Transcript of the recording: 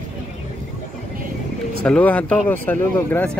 Saludos a todos, saludos, gracias.